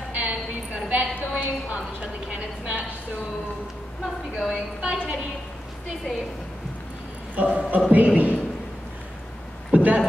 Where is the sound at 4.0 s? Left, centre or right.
Centre.